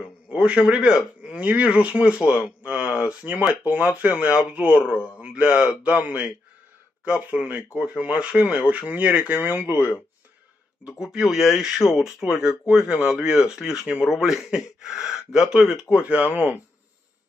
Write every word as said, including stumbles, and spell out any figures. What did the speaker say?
В общем, ребят, не вижу смысла э, снимать полноценный обзор для данной капсульной кофемашины. В общем, не рекомендую. Докупил я еще вот столько кофе на две с лишним рублей. Готовит кофе оно.